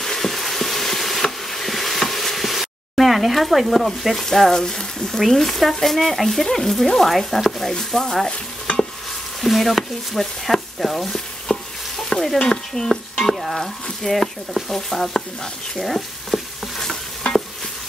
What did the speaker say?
Man, it has like little bits of green stuff in it. I didn't realize that's what I bought. Tomato paste with pesto. Hopefully it doesn't change the dish or the profile too much here.